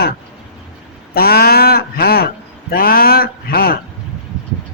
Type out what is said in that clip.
তা হা, তা হা।